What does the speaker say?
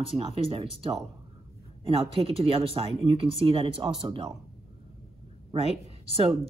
Bouncing off, is there? It's dull. And I'll take it to the other side and you can see that it's also dull, right? So